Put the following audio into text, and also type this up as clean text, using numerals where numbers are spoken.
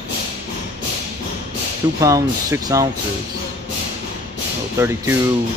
2 pounds, 6 ounces. So 32